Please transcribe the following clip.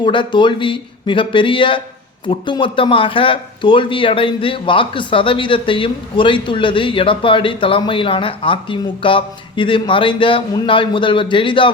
கூட தோல்வி மிகப்பெரிய ஒட்டுமொத்தமாக தோல்வி அடைந்து வாக்கு சதவீதத்தையும் குறைத்துள்ளது எடப்பாடி தலைமையிலான அதிமுக. இது மறைந்த முன்னாள் முதல்வர் ஜெயலலிதா.